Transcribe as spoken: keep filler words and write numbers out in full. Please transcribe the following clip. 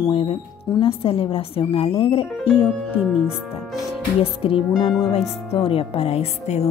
Una celebración alegre y optimista y escribe una nueva historia para este.